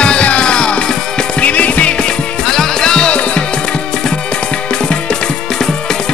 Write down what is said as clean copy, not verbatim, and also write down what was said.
Kibiti, salamu zao.